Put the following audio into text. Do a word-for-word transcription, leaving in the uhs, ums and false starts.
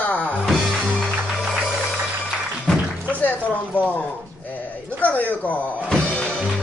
そしてトロンボーン、えー、ぬかの優子。